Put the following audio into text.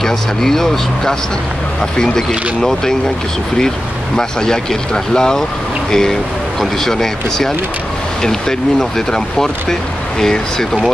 Que han salido de sus casas a fin de que ellos no tengan que sufrir más allá que el traslado, condiciones especiales. En términos de transporte, se tomó